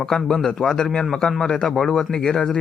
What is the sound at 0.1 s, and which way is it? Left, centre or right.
Speech, centre.